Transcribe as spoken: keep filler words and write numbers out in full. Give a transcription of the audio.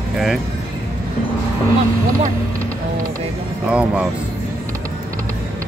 Okay. Come on, one more. Oh, baby. Almost.